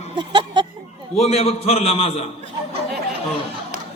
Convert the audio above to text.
ओम्या बघ थोरला माझा. हो.